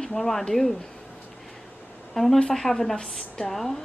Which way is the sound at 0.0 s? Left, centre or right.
Centre.